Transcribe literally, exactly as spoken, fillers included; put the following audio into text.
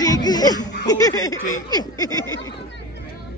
Did good.